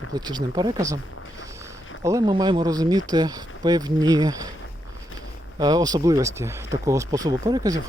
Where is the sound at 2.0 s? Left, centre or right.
Centre.